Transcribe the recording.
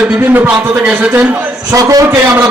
বিভিন্ন প্রান্ত থেকে এসেছেন, সকলকে আমরা।